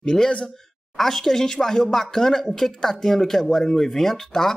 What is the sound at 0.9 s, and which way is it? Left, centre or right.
Speech, centre.